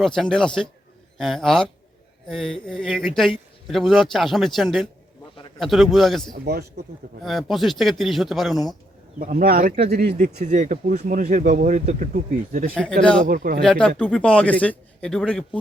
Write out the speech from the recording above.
Sandal আছে, হ্যাঁ, আর এটা বোঝা যাচ্ছে আসামের স্যান্ডেল, এতটুকু বোঝা গেছে। বয়স কত হতে পারে? 25 থেকে 30 হতে পারে অনুমান। আমরা আরেকটা জিনিস দেখছি যে একটা পুরুষ মানুষের ব্যবহৃত একটা টুপি, যেটা শীতকালে ব্যবহার করা হয়, এটা একটা টুপি পাওয়া গেছে। এই টুপিটা কি?